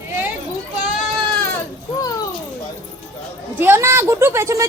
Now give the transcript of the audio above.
যেও না গুড্ডু, পেছনে।